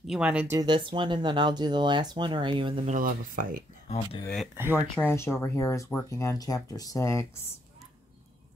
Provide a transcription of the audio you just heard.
You want to do this one and then I'll do the last one, or are you in the middle of a fight? I'll do it. Your trash over here is working on chapter 6.